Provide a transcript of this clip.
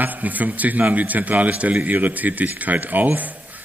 58 nahm die zentrale Stelle ihre Tätigkeit auf.